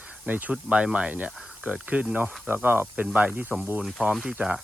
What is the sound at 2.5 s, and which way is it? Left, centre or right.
Speech, right.